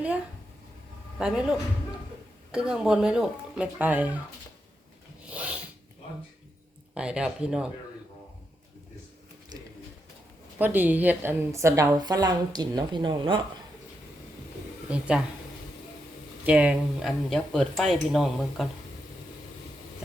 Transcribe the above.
เลีย ไปไหมลูก ขึ้นข้างบนไหมลูก ไม่ไป ไปแล้วพี่น้อง พอดีเฮ็ดอันสะเดาฝรั่งกินเนาะพี่น้องเนาะ นี่จ้ะ แกงอันเดี๋ยวเปิดไฟพี่น้องเบิ่งก่อน